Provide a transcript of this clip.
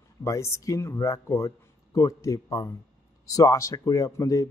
বা screen record করতে পারেন। সো আশা করি আপনাদের।